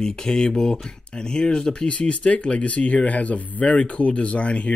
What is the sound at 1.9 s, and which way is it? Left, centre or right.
Speech, left.